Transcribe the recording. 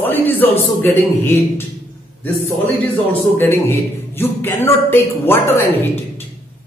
Solid is also getting heat. This solid is also getting heat. You cannot take water and heat it.